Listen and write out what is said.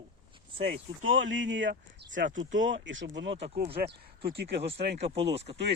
Цей туто лінія, ця туто, і щоб воно тако вже тут тільки гостренька полоска. Тобто